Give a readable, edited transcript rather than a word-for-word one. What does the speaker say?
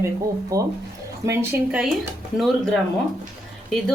ಬೇಕು ಉಪ್ಪು, ಮೆಣಸಿನ್ಕಾಯಿ 100 ಗ್ರಾಮು. ಇದು.